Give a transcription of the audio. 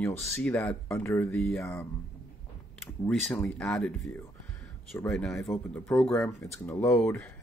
You'll see that under the recently added view. So right now I've opened the program, it's going to load.